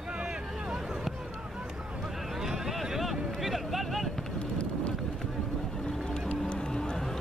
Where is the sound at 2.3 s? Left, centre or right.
Centre.